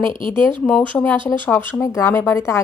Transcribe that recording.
মানে ঈদের মৌসুমে আসলে সবসময় গ্রামের বাড়িতে।